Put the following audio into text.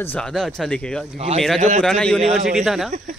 ज़्यादा अच्छा दिखेगा, क्योंकि मेरा जो पुराना यूनिवर्सिटी था ना।